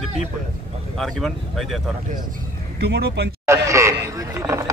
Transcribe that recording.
The people are given by the authorities. Tomorrow. যাচ্ছে।